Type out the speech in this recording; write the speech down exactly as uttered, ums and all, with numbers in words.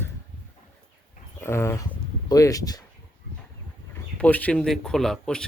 West, পশ্চিম দিক খোলা, পশ্চিম।